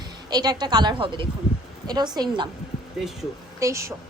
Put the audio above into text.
এটা একটা কালার হবে দেখুন, এটাও সেম দাম। 2300। 2300।